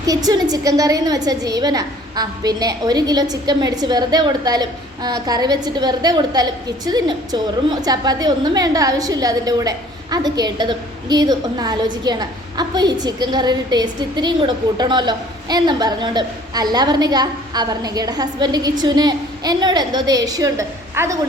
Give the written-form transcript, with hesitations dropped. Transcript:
കിച്ചുവിന് chicken കറി എന്ന് വെച്ചാൽ ജീവനാ. പിന്നെ 1 കിലോ ചിക്കൻ മേടിച്ച് വെറുതെ കൊടുത്താലും കറി വെച്ചിട്ട് വെറുതെ കൊടുത്താലും കിച്ചു തിന്നും. ചോറും ചപ്പാത്തി ഒന്നും വേണ്ട ആവശ്യമില്ല അതിന്റെ കൂടെ. അത് കേട്ടതും ഗീതു ഒന്ന് ആലോചിക്കുകയാണ്. അപ്പോൾ ഈ ചിക്കൻ കറിയുടെ ടേസ്റ്റ് ഇത്തിരിയും കൂടെ കൂട്ടണമല്ലോ എന്നും പറഞ്ഞുകൊണ്ട്, അല്ല അവർണിക, അവർണികയുടെ ഹസ്ബൻഡ് കിച്ചുവിന് എന്നോട് എന്തോ ദേഷ്യമുണ്ട്, അതുകൊണ്ട്.